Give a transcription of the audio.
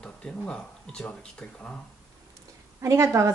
たっていうのが一番のきっかけかな。ありがとうございます。